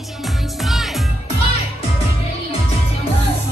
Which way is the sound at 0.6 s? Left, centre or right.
Centre.